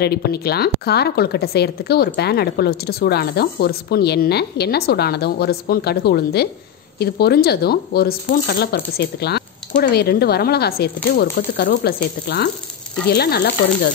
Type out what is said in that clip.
Ready பண்ணிக்கலாம். கார கொழுக்கட்டை செய்கிறதுக்கு ஒரு பேன் அடுப்பில் வச்சுட்டு சூடானதும் ஒரு ஸ்பூன் எண்ணெய், எண்ணெய் சூடானதும் ஒரு ஸ்பூன் கடுகு உளுந்து, இது பொரிஞ்சதும் ஒரு ஸ்பூன் கடலைப்பருப்பு சேர்த்துக்கலாம். கூடவே 2 வரமிளகாய் சேர்த்துட்டு ஒரு கொத்து கருவேப்பிலை சேர்த்துக்கலாம். இது எல்லாம் நல்லா பொரிஞ்சதும்.